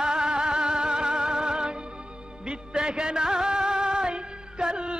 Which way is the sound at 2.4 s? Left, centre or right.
Right.